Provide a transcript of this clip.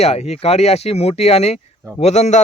ही काडी अशी मोठी आणि वजनदार.